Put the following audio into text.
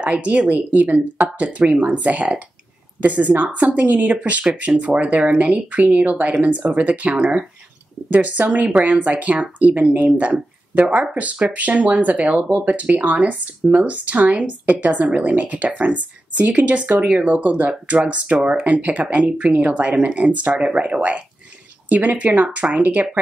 Ideally, even up to 3 months ahead. This is not something you need a prescription for. There are many prenatal vitamins over the counter. There's so many brands I can't even name them. There are prescription ones available, but to be honest, most times it doesn't really make a difference. So you can just go to your local drugstore and pick up any prenatal vitamin and start it right away. Even if you're not trying to get pregnant,